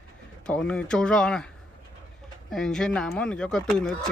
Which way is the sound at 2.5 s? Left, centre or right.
Centre.